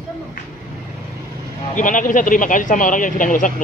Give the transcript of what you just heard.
Gimana aku bisa terima kasih sama orang yang sudah ngerusak?